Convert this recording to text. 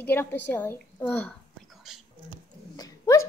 Get up this early. Oh my gosh. Where's